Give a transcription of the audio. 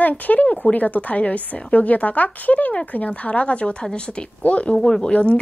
키링 고리가 또 달려있어요. 여기에다가 키링을 그냥 달아가지고 다닐 수도 있고 이걸 뭐